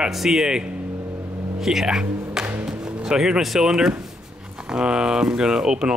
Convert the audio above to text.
Yeah. So here's my cylinder. I'm gonna open